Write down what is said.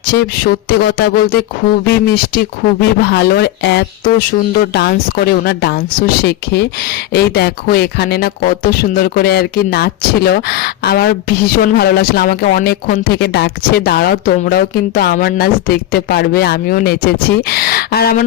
সত্যি কথা বলতে খুবই মিষ্টি, খুবই ভালো, আর এত সুন্দর ডান্স করে, ওনার ডান্সও শেখে। এই দেখো এখানে না কত সুন্দর করে আর কি নাচছিল, আমার ভীষণ ভালো লাগছিল। আমাকে অনেকক্ষণ থেকে ডাকছে, দাঁড়াও তোমরাও কিন্তু আমার নাচ দেখতে পারবে, আমিও নেচেছি। আর আমার।